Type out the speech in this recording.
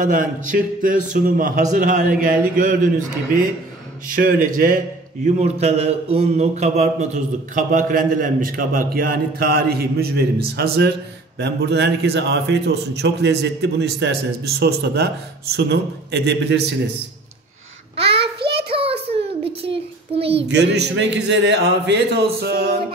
Çıktı, sunuma hazır hale geldi. Gördüğünüz gibi şöylece yumurtalı, unlu, kabartma tuzlu kabak, rendelenmiş kabak, yani tarihi mücverimiz hazır. Ben buradan herkese afiyet olsun. Çok lezzetli. Bunu isterseniz bir sosla da sunum edebilirsiniz. Afiyet olsun bütün bunu izleyenlere. Görüşmek üzere. Afiyet olsun.